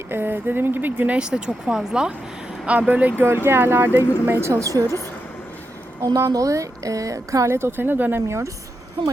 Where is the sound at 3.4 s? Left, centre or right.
Right.